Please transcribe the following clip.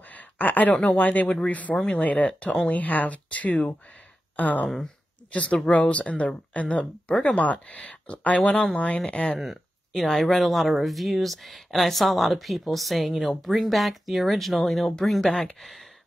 I don't know why they would reformulate it to only have two, just the rose and the bergamot. I went online and, you know, I read a lot of reviews and I saw a lot of people saying, you know, bring back the original, you know, bring back